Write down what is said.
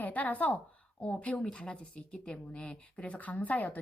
따라서 배움이 달라질 수 있기 때문에 그래서 강사의 어떤